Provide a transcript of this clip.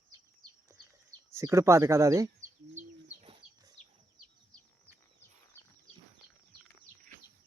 సిక్కుడు పాదు కదా అది.